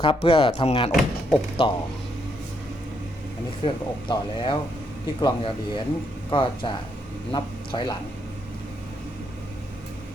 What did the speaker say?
ครับเพื่อทำงานอบต่อ อันนี้เครื่องก็อบต่อแล้ว ที่กล่องหยอดเหรียญก็จะนับถอยหลัง